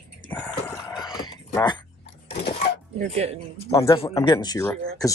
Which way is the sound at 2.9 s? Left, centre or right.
Right.